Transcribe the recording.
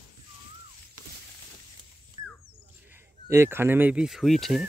ये खाने में भी स्वीट है।